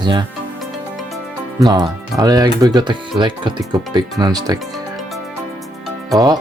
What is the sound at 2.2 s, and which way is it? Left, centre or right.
Speech, centre.